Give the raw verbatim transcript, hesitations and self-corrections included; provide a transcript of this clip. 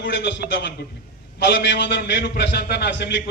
కూడా ఏందో చూద్దాం అనుకుంటున్నాం. మళ్ళీ మేమందరం, నేను ప్రశాంత్ నా అసెంబ్లీకి.